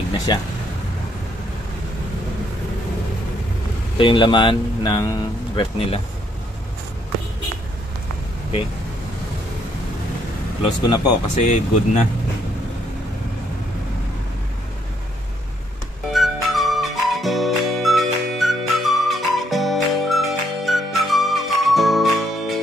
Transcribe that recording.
Na siya. Ito yung laman ng ref nila. Okay. Close ko na po kasi good na.